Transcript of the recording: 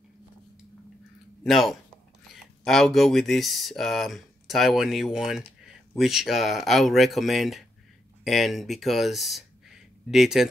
Now, I'll go with this Taiwanese one, which I would recommend, and because they tend